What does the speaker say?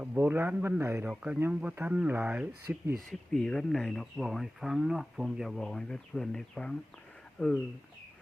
โบราณปานใดดอก ก็ยังบ่ทันหลาย 10-20 ปีปานใดดอก บอกให้ฟังเนาะ ผมจะบอกให้เพื่อนๆ ได้ฟัง